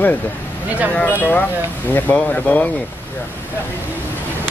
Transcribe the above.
Gimana tuh? Ini campuran bawang. Ya. Minyak bawang, ada bawangnya. Ya.